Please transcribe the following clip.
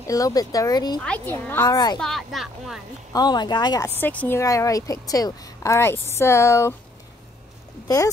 A little bit dirty. I did not spot that one. Oh my god, I got 6 and you guys already picked 2. All right, so this.